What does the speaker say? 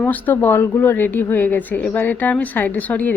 সমস্ত বলগুলো রেডি হয়ে গেছে। এবার এটা আমি সাইডে সরিয়ে।